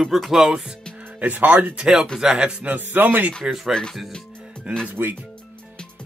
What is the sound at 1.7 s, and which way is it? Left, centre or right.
Speech, centre.